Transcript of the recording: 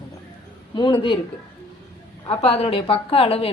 3 இது இருக்குது. அப்போ அதனுடைய பக்க அளவு.